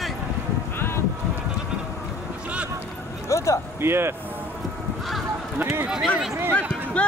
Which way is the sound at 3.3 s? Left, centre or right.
Left.